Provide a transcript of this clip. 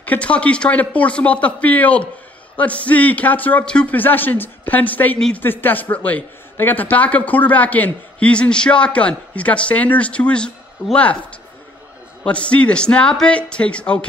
Kentucky's trying to force him off the field. Let's see. Cats are up 2 possessions. Penn State needs this desperately. They got the backup quarterback in. He's in shotgun. He's got Sanders to his left. Let's see this. Snap it. Takes, okay.